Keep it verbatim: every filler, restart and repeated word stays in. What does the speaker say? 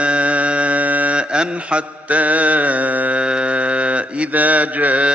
حتى إذا.